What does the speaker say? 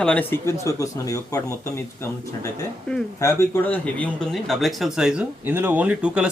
అలానే sequence work వస్తుంది. Yoke part మొత్తం మీరు గమనించినట్టయితే ఫ్యాబ్రిక్ కూడా హెవీ ఉంటుంది. XXL size. ఇందులో ఓన్లీ 2 కలర్స్.